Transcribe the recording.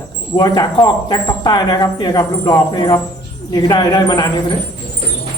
วัวจากคอกแจ็คทับใต้นะครับเนี่ยครับลูกดอกนี่ครับนี่ก็ได้มานานนี้ตัวนี้